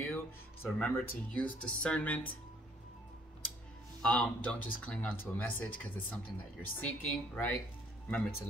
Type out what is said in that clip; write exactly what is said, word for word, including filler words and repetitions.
You. So remember to use discernment. Um, don't just cling on to a message 'cause it's something that you're seeking, right? Remember to